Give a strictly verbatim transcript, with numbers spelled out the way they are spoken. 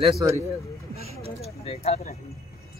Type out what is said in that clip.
ले सॉरी। देखा।